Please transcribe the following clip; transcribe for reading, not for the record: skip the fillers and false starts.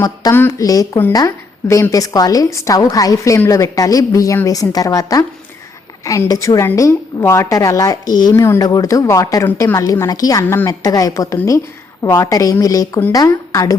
మొత్తం లేకుండా వేంపేసుకోవాలి. Stove high ఫ్లేమ్లో పెట్టాలి బియ్యం వేసిన తర్వాత. అండ్ చూడండి, వాటర్ అలా ఏమీ ఉండకూడదు. వాటర్ ఉంటే మళ్ళీ మనకి అన్నం మెత్తగా అయిపోతుంది. వాటర్ ఏమీ లేకుండా అడుగు.